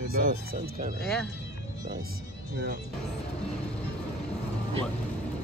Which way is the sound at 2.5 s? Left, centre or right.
Right.